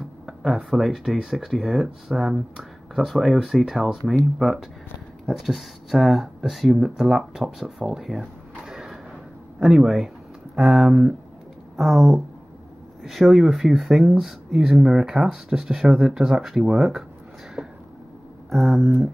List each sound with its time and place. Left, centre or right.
0.3 s speech: centre
17.6 s a sound: right
18.5 s speech: centre